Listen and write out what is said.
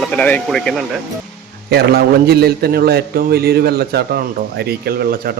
വെള്ളത്തിലിറങ്ങി കുളിക്കുന്നുണ്ട്. എറണാകുളം ജില്ലയിൽ തന്നെയുള്ള ഏറ്റവും വലിയൊരു വെള്ളച്ചാട്ടമാണല്ലോ അരീക്കൽ വെള്ളച്ചാട്ടം.